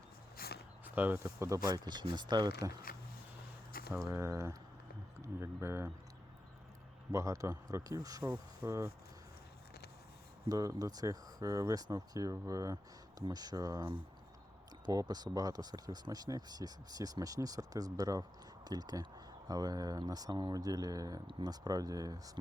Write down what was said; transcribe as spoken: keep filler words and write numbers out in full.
Ставити вподобайки чи не ставити, але якби багато років йшов е, до, до цих е, висновків, е, тому що по опису багато сортів смачних, всі, всі смачні сорти збирав тільки, але на самому ділі насправді.